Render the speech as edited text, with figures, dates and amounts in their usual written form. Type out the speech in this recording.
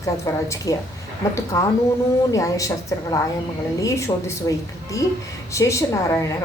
ಅಥವಾ ರಾಜಕೀಯ ಮತ್ತು ಕಾನೂನು ನ್ಯಾಯಶಾಸ್ತ್ರಗಳ ಆಯಾಮಗಳಲ್ಲಿ ಶೋಧಿಸುವ ಈ ಕೃತಿ ಶೇಷನಾರಾಯಣರ.